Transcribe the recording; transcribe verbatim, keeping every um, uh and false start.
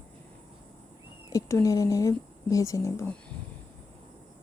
একটু নেড়ে নেড়ে ভেজে নেব।